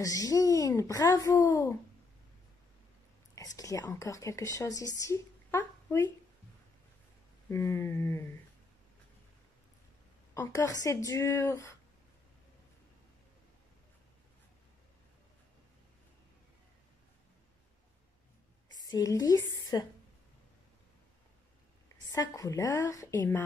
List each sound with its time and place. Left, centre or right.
0.0 s speech: centre
3.5 s speech: centre
7.4 s speech: centre
10.3 s speech: centre
18.9 s a woman's voice: centre
22.1 s speech: centre